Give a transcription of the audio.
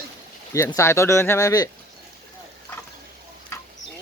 เปลี่ยนสายตัวเดินใช่ไหมพี่?